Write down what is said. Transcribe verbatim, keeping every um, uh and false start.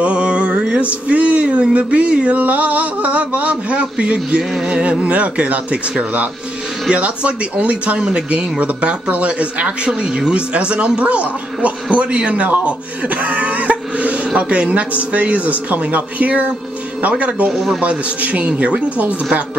Glorious feeling to be alive. I'm happy again. Okay, that takes care of that. Yeah, that's like the only time in the game where the Batbrella is actually used as an umbrella. Well, what do you know? Okay, next phase is coming up here. Now we gotta go over by this chain here. We can close the Batbrella.